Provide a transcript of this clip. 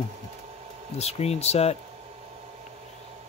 The screen set.